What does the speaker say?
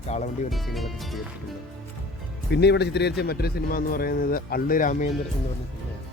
കാളവണ്ടി വരുന്ന സീനുകളൊക്കെ ചിത്രീകരിച്ചിട്ടുണ്ട്. പിന്നെ ഇവിടെ ചിത്രീകരിച്ച മറ്റൊരു സിനിമ എന്ന് പറയുന്നത് അള്ളു രാമേന്ദ്രൻ എന്ന് പറഞ്ഞ സിനിമയാണ്.